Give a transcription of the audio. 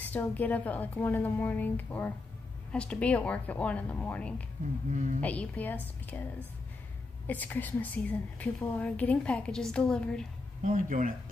Still get up at like 1 in the morning, or has to be at work at 1 in the morning at UPS because it's Christmas season. People are getting packages delivered. I like going at